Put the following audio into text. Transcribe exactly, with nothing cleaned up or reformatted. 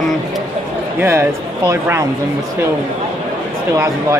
Yeah, it's five rounds and we're still, still hasn't like.